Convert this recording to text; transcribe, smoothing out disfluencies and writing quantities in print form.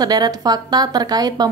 Sederet fakta terkait